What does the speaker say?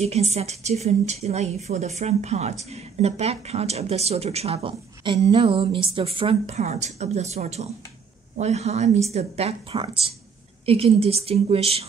You can set different delay for the front part and the back part of the throttle travel. And no means the front part of the throttle, while high means the back part. You can distinguish.